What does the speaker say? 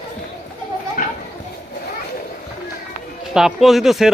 Tapos itu.